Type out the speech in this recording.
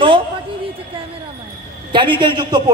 Chemical যুক্ত।